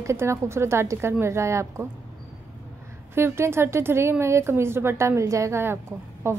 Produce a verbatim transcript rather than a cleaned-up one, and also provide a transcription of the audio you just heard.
कितना खूबसूरत आर्टिकल मिल रहा है आपको। Fifteen thirty three में ये कमीज़ दुपट्टा मिल जाएगा आपको।